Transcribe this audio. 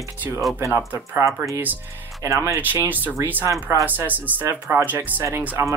To open up the properties, and I'm going to change the retime process. Instead of project settings, I'm